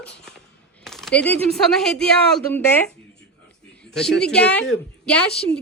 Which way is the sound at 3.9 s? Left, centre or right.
Centre.